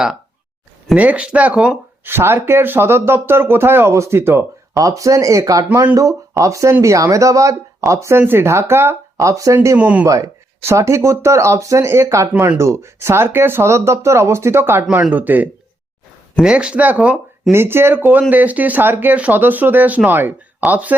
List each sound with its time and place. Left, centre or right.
0.9 s speech: right
2.0 s speech: right
3.9 s speech: right
4.2 s speech: right
4.8 s speech: right
8.2 s speech: right
9.1 s speech: right
9.7 s speech: right
10.7 s speech: right
11.9 s speech: right
15.1 s speech: right
16.4 s speech: centre
17.5 s speech: right